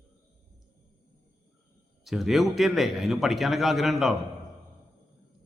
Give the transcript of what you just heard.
ചെറിയ കുട്ടിയല്ലേ, അതിന് പഠിക്കാനൊക്കെ ആഗ്രഹം ഉണ്ടാവും.